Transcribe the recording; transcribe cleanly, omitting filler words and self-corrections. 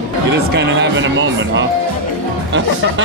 You're just kind of having a moment, huh?